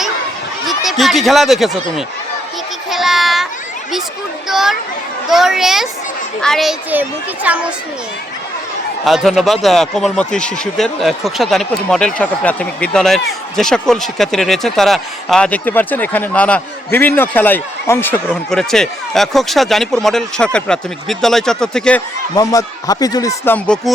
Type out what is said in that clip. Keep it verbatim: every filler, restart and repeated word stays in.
জিততে কি কি খেলা দেখেছো তুমি? কি কি খেলা? বিস্কুট দৌড়, দৌড় রেস আর এই যে মুখে চামচ নিয়ে। আহ, ধন্যবাদ। আহ, কোমলমতি শিশুদের আহ, খোকসা জানিপুর মডেল সরকারি প্রাথমিক বিদ্যালয়ের যে সকল শিক্ষার্থীরা রয়েছে তারা আহ, দেখতে পাচ্ছেন এখানে নানা বিভিন্ন খেলায় অংশগ্রহণ করেছে। আহ, খোকসা জানিপুর মডেল সরকারি প্রাথমিক বিদ্যালয় চত্বর থেকে মোহাম্মদ হাফিজুল ইসলাম বকুল।